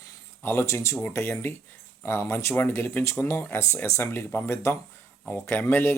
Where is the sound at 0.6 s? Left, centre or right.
Left.